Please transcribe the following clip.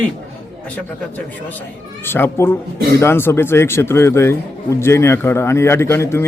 अशा प्रकारचा विश्वास आहे. शहापूर विधानसभेचं एक क्षेत्र येत आहे उज्जैनी आखाडा आणि या ठिकाणी तुम्ही.